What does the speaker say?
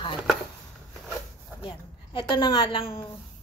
Yan. Ito na nga lang.